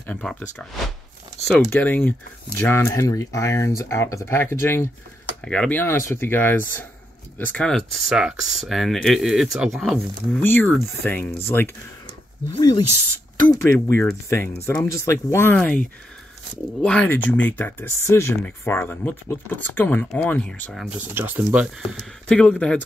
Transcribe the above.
And pop this guy. So getting John Henry Irons out of the packaging, I gotta be honest with you guys, this kind of sucks. And it's a lot of weird things, like really stupid weird things that I'm just like, why did you make that decision, McFarlane? What's going on here? Sorry, I'm just adjusting, but take a look at the head.